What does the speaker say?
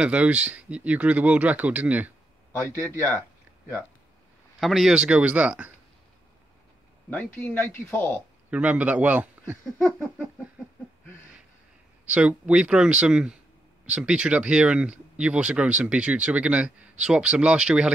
Of those, you grew the world record, didn't you? I did, yeah. Yeah. How many years ago was that? 1994. You remember that well. So we've grown some beetroot up here, and you've also grown some beetroot, so we're going to swap some. Last year we had a